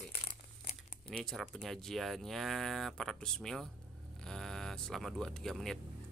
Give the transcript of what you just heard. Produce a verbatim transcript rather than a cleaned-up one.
Ini cara penyajiannya empat ratus mililiter uh, selama dua sampai tiga menit.